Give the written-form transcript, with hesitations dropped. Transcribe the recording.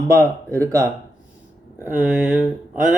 அம்பா இருக்கா. அதனால்.